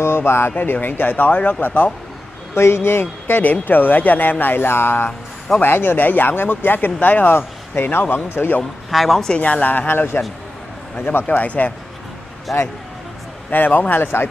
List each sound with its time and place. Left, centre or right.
0.0 s speech: left
0.5 s speech: left
2.5 s speech: left
7.3 s speech: left
8.9 s a woman's voice: centre
9.4 s speech: left
12.5 s a woman's voice: centre
13.5 s speech: left